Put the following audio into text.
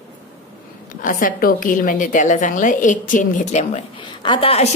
असा टोक येईल, म्हणजे त्याला चांगलं एक चेन घेतल्यामुळे. आता अशी.